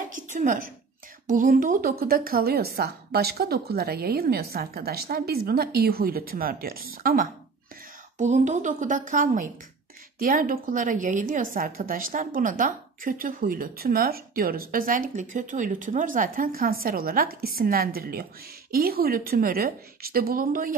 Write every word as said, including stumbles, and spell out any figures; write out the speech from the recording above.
Ki tümör bulunduğu dokuda kalıyorsa, başka dokulara yayılmıyorsa arkadaşlar biz buna iyi huylu tümör diyoruz. Ama bulunduğu dokuda kalmayıp diğer dokulara yayılıyorsa arkadaşlar buna da kötü huylu tümör diyoruz. Özellikle kötü huylu tümör zaten kanser olarak isimlendiriliyor. İyi huylu tümörü işte bulunduğu